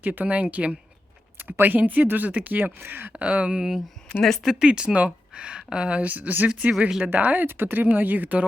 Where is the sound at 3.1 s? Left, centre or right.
Right.